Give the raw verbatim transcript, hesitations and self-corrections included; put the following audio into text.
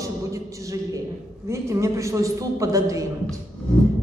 Будет тяжелее. Видите, мне пришлось стул пододвинуть.